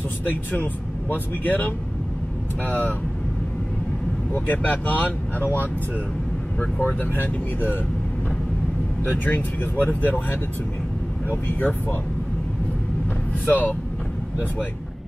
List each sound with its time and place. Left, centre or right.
0.2 s speech: left
4.3 s speech: left
9.0 s speech: left
11.4 s speech: left
13.5 s speech: left